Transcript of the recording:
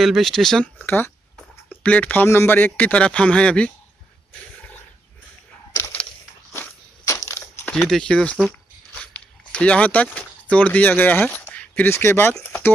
Railway station का platform number 1 की तरफ हम हैं अभी। ये देखिए दोस्तों, यहाँ तक तोड़ दिया गया है, फिर इसके बाद।